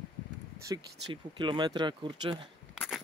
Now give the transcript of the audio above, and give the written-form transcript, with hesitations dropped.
3,5 km, kurczę.